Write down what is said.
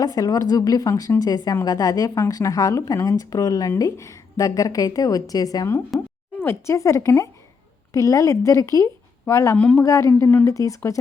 Silver Jubilee function చేసాము కదా, అదే ఫంక్షన్ హాల్ పెనుగంచిప్రోలు అండి. దగ్గరకైతే వచ్చేసాము. వచ్చేసరికి పిల్లలిద్దరికీ వాళ్ళ అమ్మమ్మ గారింటి నుండి తీసుకొచ్చిన.